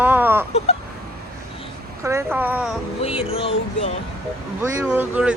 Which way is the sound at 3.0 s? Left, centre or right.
Centre.